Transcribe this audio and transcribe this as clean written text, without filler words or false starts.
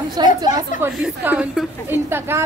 I'm trying to ask for discount in Tagalog.